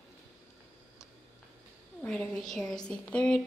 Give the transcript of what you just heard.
Right over here is the third